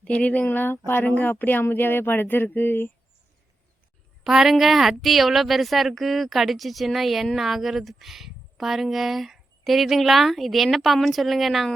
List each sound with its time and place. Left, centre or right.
0.0 s speech: centre; by 2.9 s left
4.2 s speech: centre